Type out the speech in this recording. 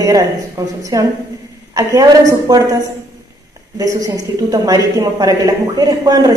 Desde su concepción, a que abran sus puertas de sus institutos marítimos para que las mujeres puedan